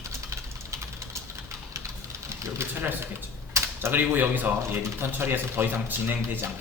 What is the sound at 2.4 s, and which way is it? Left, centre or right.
Speech, right.